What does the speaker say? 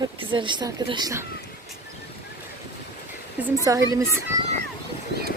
Çok güzel işte arkadaşlar. Bizim sahilimiz.